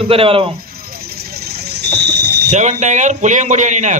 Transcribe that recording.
வரவும். Seven tiger Puliyangudi அணியினர்.